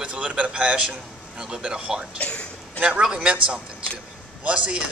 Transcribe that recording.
With a little bit of passion and a little bit of heart. And that really meant something to me. Lussey